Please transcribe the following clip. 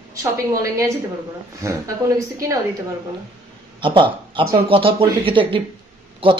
Shopping মলে নিয়ে যেতে পারবো না, বা কোনো কিছু কিনাও দিতে পারবো না। আপা, আপনার কথার পরিপ্রেক্ষিতে একটি কথা।